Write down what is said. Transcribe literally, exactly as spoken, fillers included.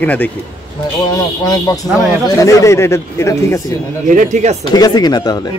কিনা দেখি। অনেক বক্স। এটা এটা এটা এটা ঠিক আছে কিনা? এটা ঠিক আছে, ঠিক আছে কিনা তাহলে?